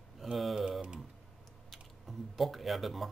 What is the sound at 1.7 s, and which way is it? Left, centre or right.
Speech, centre.